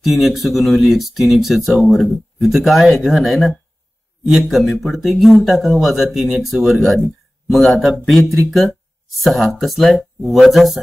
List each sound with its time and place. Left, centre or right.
0.0 s speech: centre